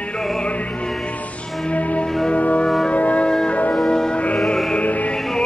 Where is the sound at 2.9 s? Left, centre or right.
Left.